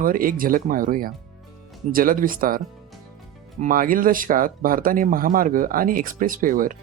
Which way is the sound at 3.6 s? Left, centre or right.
Right.